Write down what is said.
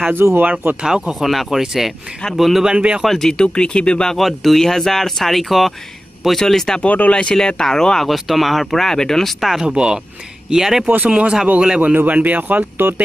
সাজু হোৱাৰ কথাও ঘোষণা কৰিছে। অৰ্থাৎ বন্ধু বান্ধৱীসকল, যিটো কৃষি বিভাগত 2445টা পদ ওলাইছিলে, তাৰো আগষ্ট মাহৰ পৰা আবেদন ষ্টাৰ্ট হ'ব। ইয়াৰে পষ্টসমূহ চাব গ'লে বন্ধু বান্ধৱীসকল, টোটেল।